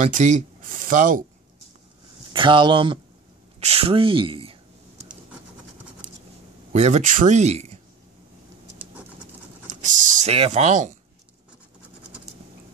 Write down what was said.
24. Column tree. We have a tree. 7.